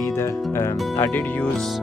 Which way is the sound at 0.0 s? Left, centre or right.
Left.